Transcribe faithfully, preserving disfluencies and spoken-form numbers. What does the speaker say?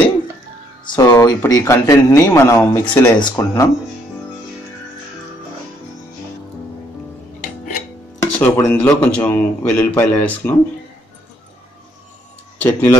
So ఇప్పుడు ఈ కంటెంట్ని మనం మిక్సీలో వేసుకుంటున్నాం. సో ఇప్పుడు ఇందులో కొంచెం వెల్లుల్లిపాయలు వేసుకున్నాం. చట్నీలో.